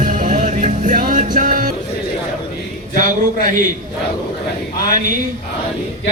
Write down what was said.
पारित्र्याच्या जागरूक राहील आणि.